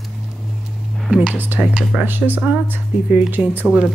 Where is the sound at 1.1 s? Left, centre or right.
Centre.